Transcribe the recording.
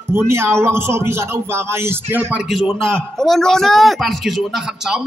Tuni a workshop hi jat um vanga hi spare part kijona. Come on, Ronnie! Parts kijona khat cha um